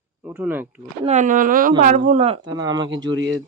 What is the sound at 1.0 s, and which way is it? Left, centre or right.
Speech, right.